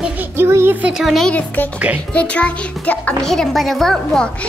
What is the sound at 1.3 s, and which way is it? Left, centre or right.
A child's voice, left.